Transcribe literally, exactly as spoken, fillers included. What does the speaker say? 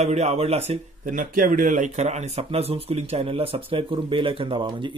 Video आवडला असेल तर नक्की या व्हिडिओला लाईक करा आणि सपनाज होम स्कूलिंग चॅनलला सबस्क्राईब करून बेल आयकन दाबा, म्हणजे.